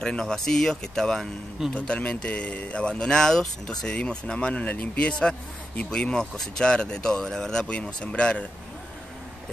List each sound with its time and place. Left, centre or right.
0.0 s speech: centre
1.7 s speech: left